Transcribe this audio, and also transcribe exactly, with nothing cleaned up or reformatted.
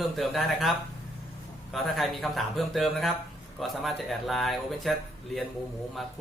พิ่มเติมได้นะครับ ก็ถ้าใครมีคำถามเพิ่มเติมนะครับ ก็สามารถจะ add ไลน์ Open Chat เรียนหมูหมูมาคุย